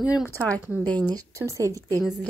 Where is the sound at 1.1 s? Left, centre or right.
Right.